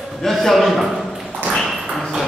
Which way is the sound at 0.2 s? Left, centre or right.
Centre.